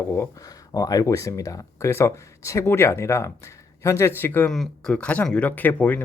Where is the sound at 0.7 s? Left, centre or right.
Left.